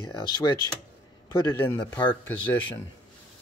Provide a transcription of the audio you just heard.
Switch, put it in the park position.